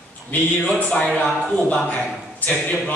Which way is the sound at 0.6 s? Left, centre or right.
Centre.